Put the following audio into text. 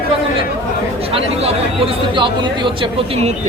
রকমের শারীরিক পরিস্থিতি অবনতি হচ্ছে প্রতি মুহূর্তে।